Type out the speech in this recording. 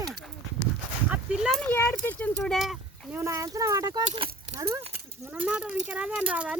ఆ పిల్లని ఏడిపించింది చూడే. నువ్వు నా ఎంత పడకోకు నడు, మునమాట ఇంక రాదే రాదా.